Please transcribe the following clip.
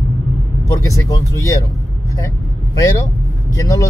Porque se construyeron. Pero, ¿quién no lo